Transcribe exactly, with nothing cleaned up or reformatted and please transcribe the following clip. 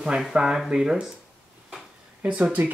point five liters. Okay, so to